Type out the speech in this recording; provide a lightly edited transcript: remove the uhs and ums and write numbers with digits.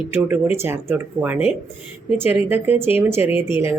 ബീട്രൂട്ടും കൂടി ചേർത്ത് കൊടുക്കുവാണ്. ഇനി ഇതൊക്കെ ചെയ്യുമ്പോൾ ചെറിയ തീയിലങ്ങ്.